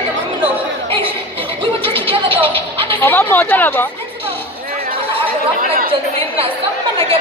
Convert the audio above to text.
Oba motela ba.